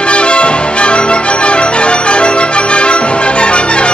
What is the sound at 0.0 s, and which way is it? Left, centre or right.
Music, left.